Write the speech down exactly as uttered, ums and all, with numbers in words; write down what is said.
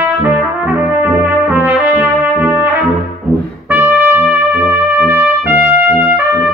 (no speech)